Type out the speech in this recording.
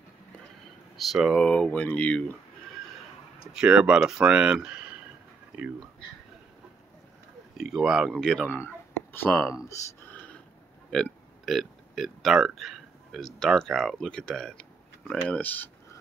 So when you care about a friend, you go out and get them plums. It dark. It's dark out. Look at that. Man, it's